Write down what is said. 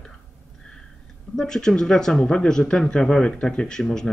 No, przy czym zwracam uwagę, że ten kawałek, tak jak się można